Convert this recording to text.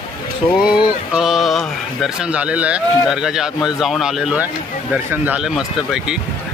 सो दर्शन झालेलं आहे, दर्गाच्या आतमध्ये जाऊन आलेलो आहे, दर्शन झालं मस्तपैकी.